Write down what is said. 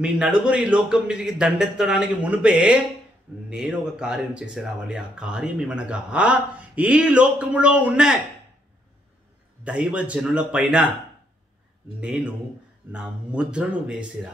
మీ నలుగురు ఈ లోకం మీదకి దండెత్తడానికి మునుపే నేను ఒక కార్యం చేసి రావాలి. ఆ కార్యం ఏమనగా, ఈ లోకములో ఉన్న దైవజనుల పైన నేను నా ముద్రను వేసి.